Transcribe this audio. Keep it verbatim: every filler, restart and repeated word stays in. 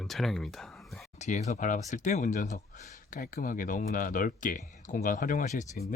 차량입니다. 네. 뒤에서 바라봤을 때 운전석 깔끔하게 너무나 넓게 공간 활용하실 수 있는.